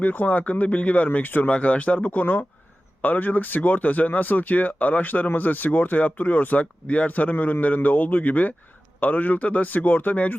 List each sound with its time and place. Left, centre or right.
0.0 s speech: left
1.5 s speech: left